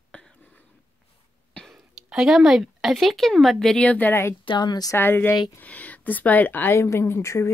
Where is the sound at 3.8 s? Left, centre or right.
Centre.